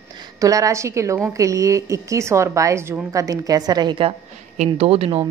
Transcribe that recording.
तुला राशि के लोगों के लिए 21 और 22 जून का दिन कैसा रहेगा, इन दो दिनों।